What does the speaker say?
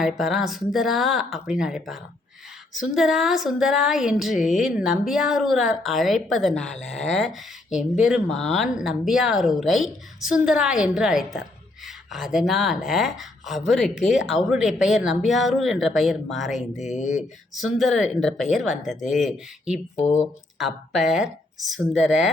அழைப்பாராம்? சுந்தரா அப்படின்னு அழைப்பாராம். சுந்தரா சுந்தரா என்று நம்பியாரூரார் அழைப்பதனால எம்பெருமான் நம்பியாரூரை சுந்தரா என்று அழைத்தார். அதனால் அவருக்கு அவருடைய பெயர் நம்பியாரூர் என்ற பெயர் மறைந்து சுந்தரர் என்ற பெயர் வந்தது. இப்போது அப்பர், சுந்தரர்.